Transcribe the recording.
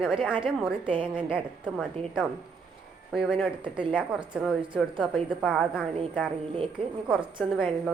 ഒരു അരമുറി തേങ്ങന്റെ അടുത്ത് മതി കേട്ടോ. മുഴുവനും എടുത്തിട്ടില്ല, കുറച്ചൊന്ന് ഒഴിച്ചു കൊടുത്തു. അപ്പോൾ ഇത് പാകമാണ് ഈ കറിയിലേക്ക്. ഇനി കുറച്ചൊന്ന് വെള്ളം.